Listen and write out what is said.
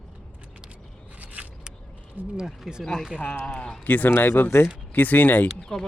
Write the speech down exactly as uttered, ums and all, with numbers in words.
না, কিছু নাই। কিছু নাই বলতে কিছুই নাই।